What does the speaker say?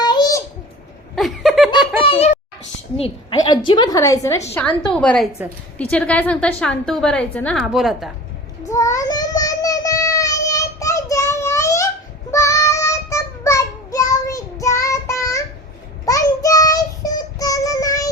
नीट आणि अजिबात हलायचं ना, शांत उभं राहायचं. टीचर काय सांगतात? शांत उभं राहायचं ना. हा, बोल आता. जन मन नायक जय भारत भाग्य विधाता, पंजाब.